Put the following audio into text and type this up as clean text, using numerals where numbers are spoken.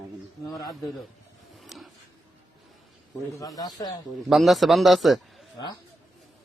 বান্দা আছে, বান্দা আছে। হ্যাঁ।